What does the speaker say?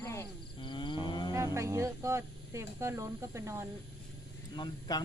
ถ้าไปเยอะก็เต็มก็ล้นก็ไปนอน นอนกลาง